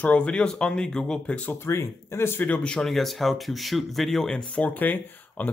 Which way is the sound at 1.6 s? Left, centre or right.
Left.